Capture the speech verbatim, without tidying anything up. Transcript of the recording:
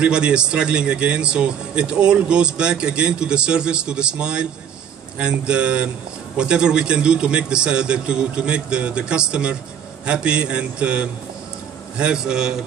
Everybody is struggling again, so it all goes back again to the service, to the smile, and uh, whatever we can do to make the, the to, to make the, the customer happy and uh, have a.